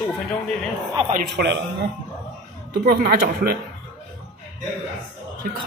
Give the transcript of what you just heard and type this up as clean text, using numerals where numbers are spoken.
15分钟，这人哗哗就出来了，都不知道从哪长出来。真可。